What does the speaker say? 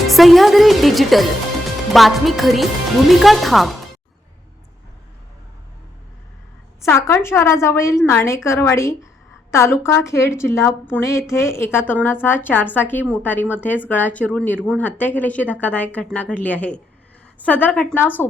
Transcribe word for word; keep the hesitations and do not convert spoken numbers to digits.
Sahyadri digital, बातमी खरी, भूमिका ठाम. चाकण शहराजवळील नाणेकरवाडी, तालुका खेड, जिल्हा पुणे येथे एका तरुणाचा चारचाकी मोटारीमध्येच गळा चिरून निर्घृण हत्या केल्याची धक्कादायक घटना घडली आहे. सदर घटना.